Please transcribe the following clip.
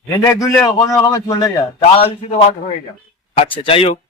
হেলে দুলে কোনো রকমে চলে যায়, ডাল আলু শুধু ভাত হয়ে যায়। আচ্ছা, যাই হোক।